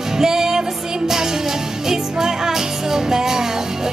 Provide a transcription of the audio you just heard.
Never seem passionate, it's why I'm so mad.